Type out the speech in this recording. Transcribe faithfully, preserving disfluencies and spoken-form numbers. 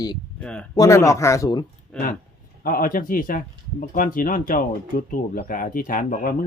เออ งวดนั้นออกห้าศูนย์ นั่นเอาเอาจังซี่ซะก่อนสินอนเจ้าจุดธูปแล้วก็อธิษฐานบอกว่ามึง